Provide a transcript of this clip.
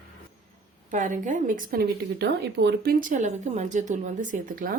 பாருங்க, மிக்ஸ் பண்ணி விட்டுக்கிட்டோம். இப்போ ஒரு பிஞ்ச் அளவுக்கு மஞ்சள் தூள் வந்து சேர்த்துக்கலாம்.